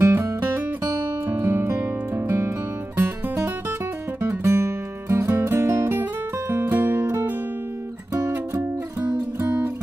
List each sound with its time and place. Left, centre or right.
0.0 s music: right